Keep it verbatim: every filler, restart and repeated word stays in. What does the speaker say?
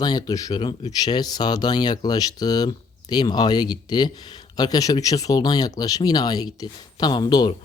Yaklaşıyorum. üçe sağdan yaklaştım. Değil mi? A'ya gitti. Arkadaşlar, üçe soldan yaklaştım. Yine A'ya gitti. Tamam, doğru.